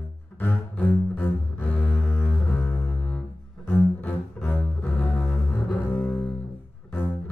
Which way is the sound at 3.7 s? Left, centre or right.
Left.